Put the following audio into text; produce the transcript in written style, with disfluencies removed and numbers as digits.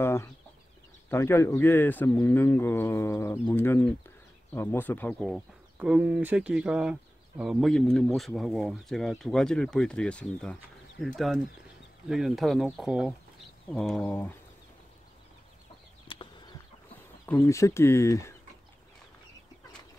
달걀 어개에서 먹는 모습하고 끙새끼가 먹이 먹는 모습하고 제가 두 가지를 보여드리겠습니다. 일단 여기는 닫아놓고 끙새끼.